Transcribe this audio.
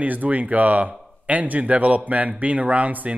Is doing engine development, been around since